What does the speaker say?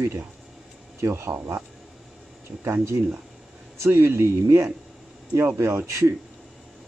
掉就好了，就干净了。至于里面要不要去，